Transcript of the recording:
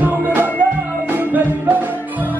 Know that I love you, baby.